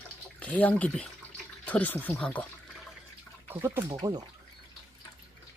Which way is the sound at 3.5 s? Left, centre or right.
Centre.